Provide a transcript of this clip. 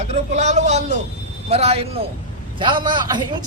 అగ్రకులాల వాళ్ళు మరి ఆయన్ను చాలా.